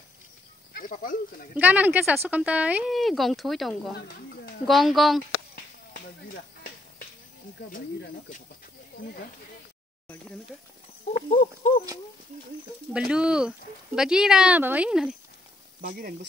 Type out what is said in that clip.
Gana hingke sa sukam ta gong thui tong gong. Gong gong. Blue. Bagheera baba nari.